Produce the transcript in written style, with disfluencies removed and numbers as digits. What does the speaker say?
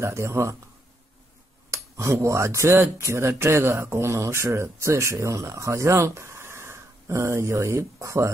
打电话。我却觉得这个功能是最实用的，好像，有一款。